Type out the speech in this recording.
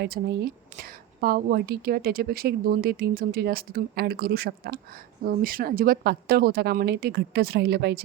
नाही आहे. पाव वाटी किंवा त्याच्यापेक्षा एक 2 ते 3 चमचे जास्त तुम्ही ॲड करू शकता. मिश्रण अजिबात पातळ होता कामा नये, ते घट्टच राहिलं पाहिजे.